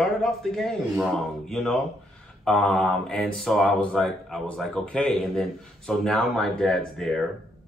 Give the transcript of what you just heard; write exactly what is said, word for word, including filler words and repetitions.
Started off the game wrong, you know? Um, and so I was like, I was like, okay. And then, so now my dad's there.